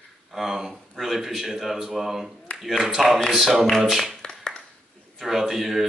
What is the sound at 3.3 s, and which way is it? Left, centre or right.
Speech, centre.